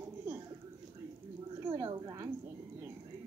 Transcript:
Scoot over, I'm sitting here.